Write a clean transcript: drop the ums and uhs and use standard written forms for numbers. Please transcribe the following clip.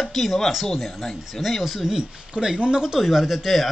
ッキーのはそうではないんですよね。要するに、これはいろんなことを言われてて、